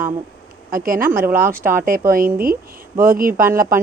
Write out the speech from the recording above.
ఓకేనా? మరి vlog start అయిపోయింది. భోగి పండ్ల.